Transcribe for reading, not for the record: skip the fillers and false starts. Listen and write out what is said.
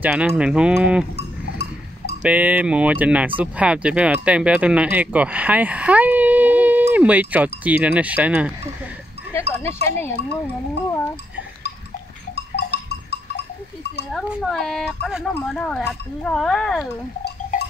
Chả nó lần hú bé mua cho nàng súp hạp cho bé mà tên bé tôi nàng ấy có hai hai mấy trò chi là nó sai nè. Thế còn nó sai này nhấn luôn. Chị sửa lúc này có là nó mở đâu à cứ rồi.